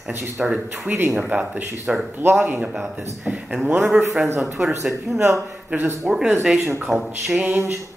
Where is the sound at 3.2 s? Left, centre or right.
Centre.